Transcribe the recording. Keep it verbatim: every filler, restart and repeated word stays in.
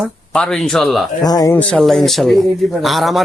পারবে ইনশাল্লাহ। হ্যাঁ, ইনশাল্লাহ ইনশাল্লাহ। আর আমার।